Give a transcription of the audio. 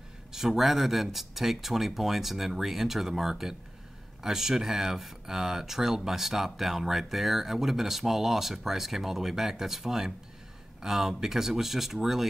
So rather than take 20 points and then re-enter the market, I should have trailed my stop down right there. It would have been a small loss if price came all the way back. That's fine, because it was just really